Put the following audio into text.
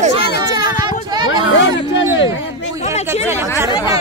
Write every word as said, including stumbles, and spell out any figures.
Buena, buena, Chele. Uy, es que Chele.